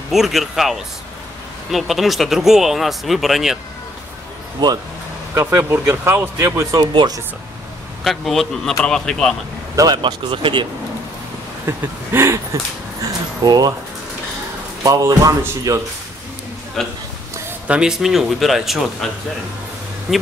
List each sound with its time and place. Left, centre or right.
0.1 s speech: centre
4.6 s speech: right
5.3 s speech: right
6.8 s speech: right
8.0 s speech: centre
9.8 s speech: right
11.6 s speech: right
13.4 s speech: right
14.8 s speech: right
16.8 s speech: centre
17.6 s speech: centre
20.1 s speech: centre